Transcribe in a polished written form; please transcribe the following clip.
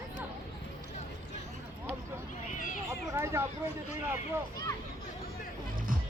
앞으로 가야지, 앞으로 이제 대인아, 앞으로.